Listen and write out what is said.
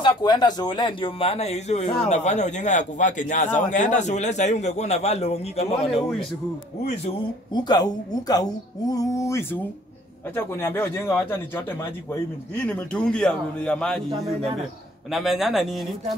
Sasa kuenda shule ndio maana hizo unafanya ujinga ya kuvaa kinyasa. Ungeenda shule sasa hii ungekuwa unavaa longi kama wanaume. Who is who? Who is who? Uka who? Uka who? Who is who? Acha kuniambia ujinga, wacha nichote maji kwa hii. Hii ni mitungi ya maji hii uniambia. Unamenyana nini?